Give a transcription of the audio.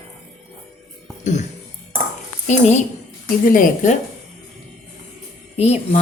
ഇനി ഇതിലേക്ക് ഈ